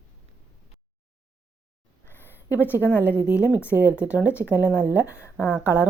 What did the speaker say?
ഇപ്പോൾ ചിക്കൻ നല്ല രീതിയിൽ മിക്സ് ചെയ്തെടുത്തിട്ടുണ്ട്. ചിക്കനിൽ നല്ല കളർ.